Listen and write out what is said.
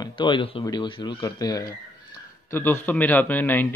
तो आइए दोस्तों वीडियो को शुरू करते हैं। तो दोस्तों मेरे हाथ में।